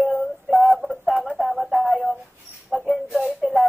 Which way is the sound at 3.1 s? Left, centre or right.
Centre.